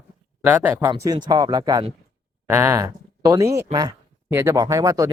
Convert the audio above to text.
แล้วแต่ความชื่นชอบแล้วกัน ตัวนี้มาเฮียจะบอกให้ว่าตัว